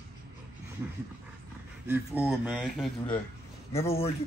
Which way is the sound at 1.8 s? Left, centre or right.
Centre.